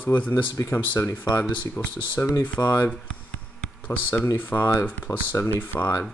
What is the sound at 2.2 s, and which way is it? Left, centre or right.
Speech, left.